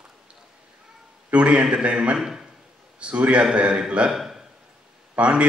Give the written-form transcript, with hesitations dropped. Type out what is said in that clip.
2D entertainment Surya தயாரிப்பில் பாண்டிய.